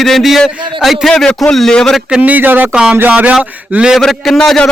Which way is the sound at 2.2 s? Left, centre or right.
Right.